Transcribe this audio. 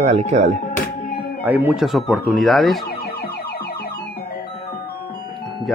Quédale, quédale. Hay muchas oportunidades. Ya.